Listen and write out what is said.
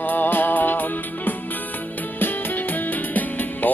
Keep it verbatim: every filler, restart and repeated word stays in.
ม